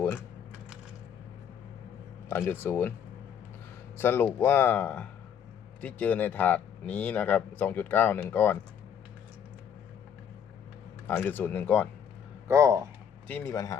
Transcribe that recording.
3.0 สรุปว่าที่เจอในถาดนี้นะครับ 2.9 1 ก้อน 3.0 1 ก้อน ก็ที่มีปัญหา